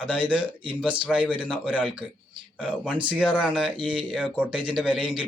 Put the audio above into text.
അതായത് ഇൻവെസ്റ്ററായി വരുന്ന ഒരാൾക്ക് 1 CR ആണ് ഈ കോട്ടേജിന്റെ വിലയെങ്കിൽ.